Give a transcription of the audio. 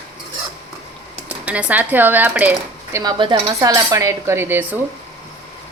અને સાથે હવે આપણે તેમાં બધા મસાલા પણ એડ કરી દઈશું.